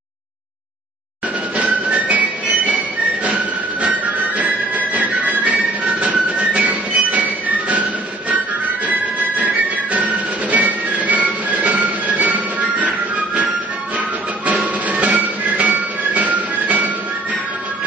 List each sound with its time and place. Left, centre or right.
1.6 s music: right
4.4 s music: right
6.5 s music: right
9.9 s music: right